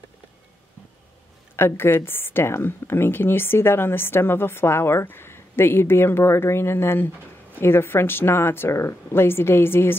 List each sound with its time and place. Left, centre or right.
1.6 s a woman's voice: left